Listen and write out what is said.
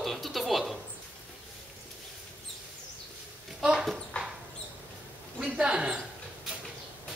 È tutto vuoto. Oh! Quintana!